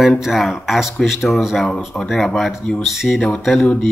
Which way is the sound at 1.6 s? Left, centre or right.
Centre.